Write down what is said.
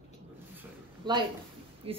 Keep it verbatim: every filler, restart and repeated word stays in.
Like, you